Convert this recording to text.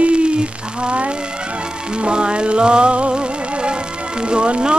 Tight, my love. Good night.